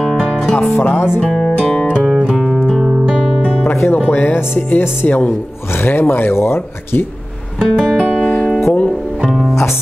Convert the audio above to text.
A frase. Para quem não conhece, esse é um Ré maior aqui, com a